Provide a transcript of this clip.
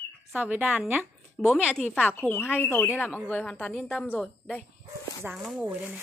So với đàn nhá. Bố mẹ thì phả khủng hay rồi nên là mọi người hoàn toàn yên tâm rồi. Đây, dáng nó ngồi đây này.